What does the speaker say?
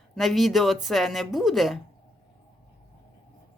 На відео це не буде.